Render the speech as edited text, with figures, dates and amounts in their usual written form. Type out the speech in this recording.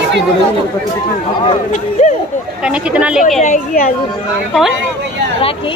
कहना कितना लेके जाएगी आज? कौन? राखी।